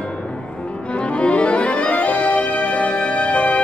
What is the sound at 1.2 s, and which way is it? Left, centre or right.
Music, left.